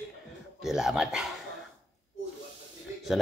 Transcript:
Salamat.